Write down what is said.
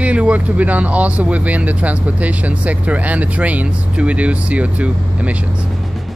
Clearly work to be done also within the transportation sector and the trains to reduce CO2 emissions.